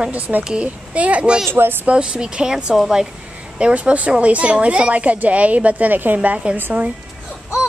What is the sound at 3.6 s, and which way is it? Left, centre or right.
A woman's voice, right.